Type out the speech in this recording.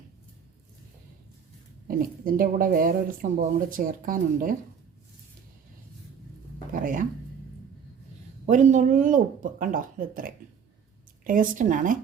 ഇനി ഇതിന്റെ കൂടെ വേറൊരു സംഭവം കൂടെ ചേർക്കാനുണ്ട്, പറയാം. ഒരു നുള്ളു ഉപ്പ് കണ്ടോ, ഇത് ഇത്രയും ടേസ്റ്റിനാണേ.